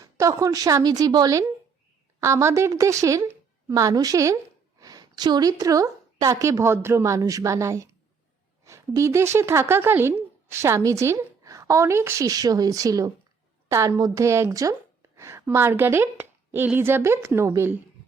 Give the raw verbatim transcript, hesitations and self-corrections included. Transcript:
তখন স্বামীজি বলেন, আমাদের দেশের মানুষের চরিত্র তাকে ভদ্র মানুষ বানায়। বিদেশে থাকাকালীন স্বামীজির অনেক শিষ্য হয়েছিল, তার মধ্যে একজন মার্গারেট এলিজাবেথ নোবেল।